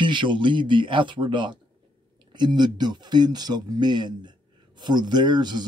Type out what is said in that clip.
She shall lead the Athrogthok in the defense of men, for theirs is